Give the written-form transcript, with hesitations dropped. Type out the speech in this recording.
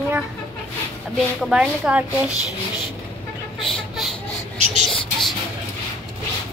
अभी इनको बाहर निकालते हैं।